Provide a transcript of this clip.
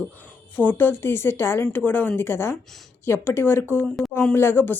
ఫోటోలు తీసే టాలెంట్ కూడా ఉంది కదా. ఎప్పటి వరకు పాములాగా.